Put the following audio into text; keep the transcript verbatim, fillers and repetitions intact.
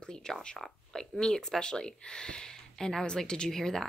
Complete jaw drop, like me especially. And I was like, did you hear that?